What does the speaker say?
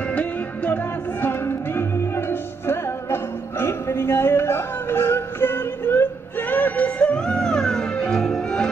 Mi corazón, mi stella, I love you, quiero.